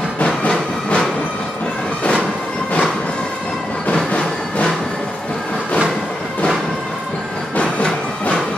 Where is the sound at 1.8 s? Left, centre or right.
Left.